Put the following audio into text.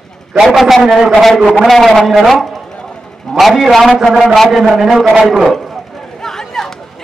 கருப்பசாமி நினைவு கபாடி குழு குமராபுரம் அணியினரும் மதி ராமச்சந்திரன் ராஜேந்திரன் நினைவு கபாடி குழு.